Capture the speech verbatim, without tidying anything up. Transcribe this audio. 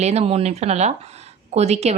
மூணு நிமிஷம் நல்லா கொதிக்க.